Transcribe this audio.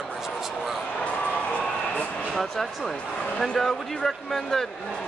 Memories once in a while. That's excellent. And would you recommend that